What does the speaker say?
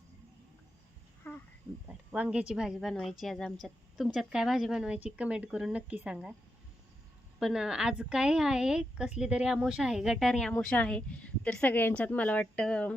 बरं, वांग्याची भाजी बनवायची आज आमच्यात. तुमच्यात काय भाजी बनवायची कमेंट करून नक्की सांगा. पण आज काय आहे, कसली तरी अमावस्या आहे, गटारी अमावस्या आहे, तर सगळ्यांच्यात मला वाटतं.